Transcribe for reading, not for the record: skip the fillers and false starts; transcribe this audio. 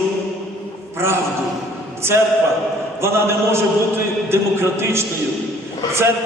Правду. Церква, вона не може бути демократичною. Церква.